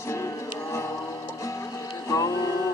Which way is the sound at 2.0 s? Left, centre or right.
Left.